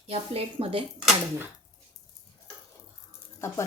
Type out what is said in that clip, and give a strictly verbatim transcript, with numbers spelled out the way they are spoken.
या प्लेटमध्ये काढूया. आता.